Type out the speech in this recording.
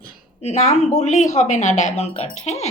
নাম বললেই হবে না ডায়মন্ড কাট, হ্যাঁ।